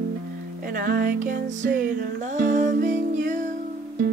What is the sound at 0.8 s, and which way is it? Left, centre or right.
Music, right.